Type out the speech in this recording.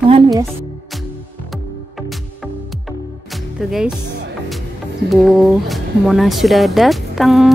Nganu ya. Tuh guys, Bu Mona sudah datang.